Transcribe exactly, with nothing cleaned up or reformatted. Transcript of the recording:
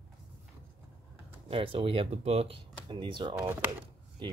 Alright, so we have the book, and these are all the, the